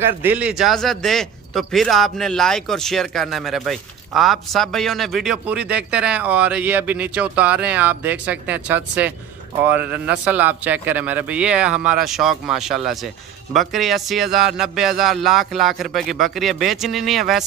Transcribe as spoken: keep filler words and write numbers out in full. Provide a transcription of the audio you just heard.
अगर दिल इजाज़त दे तो फिर आपने लाइक और शेयर करना है मेरे भाई। आप सब भाइयों ने वीडियो पूरी देखते रहें। और ये अभी नीचे उतार रहे हैं, आप देख सकते हैं छत से, और नस्ल आप चेक करें मेरे भाई। ये है हमारा शौक़ माशाल्लाह से। बकरी अस्सी हज़ार, नब्बे हज़ार, लाख लाख रुपए की बकरी है, बेचनी नहीं है वैसे।